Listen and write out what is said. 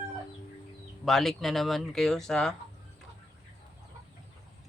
Balik na naman kayo sa.